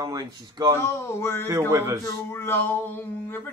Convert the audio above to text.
When she's gone. Bill Withers. Too long. Every